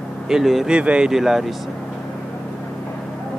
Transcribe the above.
Et le réveil de la Russie.